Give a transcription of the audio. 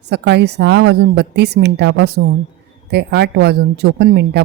सकाळी 6 वाजून 32 मिनिटापासून ते 8 वाजून 54 मिनिटापर्यंत.